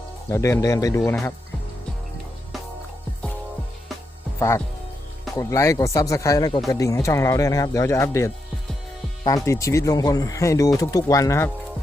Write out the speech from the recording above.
เดี๋ยวเดินเดินไปดูนะครับ ฝาก กดไลค์กด Subscribe และกดกระดิ่งให้ช่องเราด้วยนะครับ เดี๋ยวจะอัปเดต ตามติดชีวิตลุงพลให้ดูทุกๆวันนะครับ